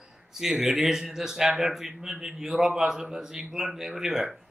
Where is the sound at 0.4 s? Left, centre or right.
Centre.